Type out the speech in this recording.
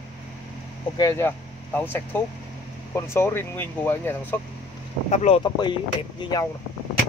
Ok chưa? Tẩu sạch thuốc, con số riêng nguyên của nhà sản xuất. Tắp lô tắp bi đẹp như nhau nè.